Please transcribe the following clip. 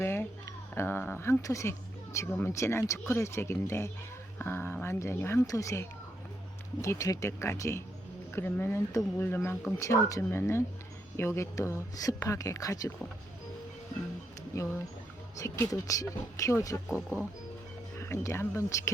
황토색, 지금은 진한 초콜릿색인데 완전히 황토색이 될 때까지. 그러면은 또 물 요만큼 채워주면은 요게 또 습하게 가지고 요 새끼도 키워줄 거고 이제 한번 지켜.